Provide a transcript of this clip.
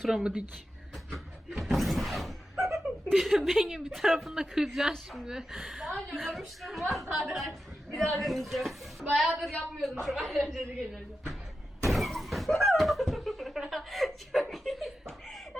Turamı dik. Bengin bir tarafını da kıracaksın şimdi. Daha önce görmüştüm var, daha da bir daha deneyeceğim. Bayağıdır yapmıyordum, çok eğlenceli geliyordu. Çok iyi.